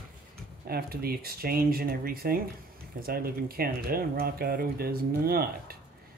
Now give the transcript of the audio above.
After the exchange and everything, because I live in Canada and RockAuto does not.